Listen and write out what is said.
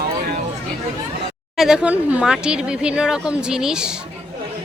দেখুন মাটির বিভিন্ন রকম জিনিস।